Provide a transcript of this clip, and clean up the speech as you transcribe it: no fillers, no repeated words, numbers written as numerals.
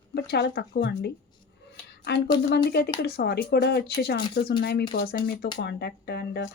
But చాలా తక్కువ అండి. అండ్ కొంతమందికి అయితే ఇక్కడ సారీ కూడా వచ్చే ఛాన్సెస్ ఉన్నాయి మీ పర్సన్ మీతో కాంటాక్ట్ అండ్.